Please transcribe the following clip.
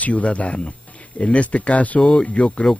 Ciudadano. En este caso, yo creo